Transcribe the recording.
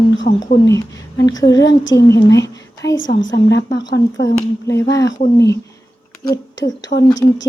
ของคุณเนี่ยมันคือเรื่องจริงเห็นไหมไพ่สองสำรับมา confirm เลยว่าคุณนี่ อึดถึกทนจริงๆ